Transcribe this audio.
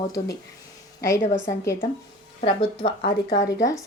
అవుతుంది. ఐదవ సంకేతం, ప్రభుత్వ అధికారిగా.